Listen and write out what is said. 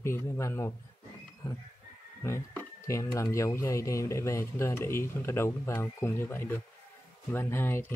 Đi với van 1. Đấy. Thì em làm dấu dây đây để về chúng ta để ý chúng ta đấu vào cùng như vậy được. Van 2 thì.